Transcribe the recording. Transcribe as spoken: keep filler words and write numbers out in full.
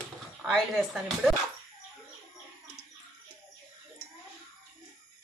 Oil వేస్తాను ఇప్పుడు.